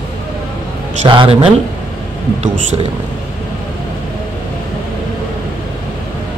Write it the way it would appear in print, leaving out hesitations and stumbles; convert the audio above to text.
4 ml दूसरे में।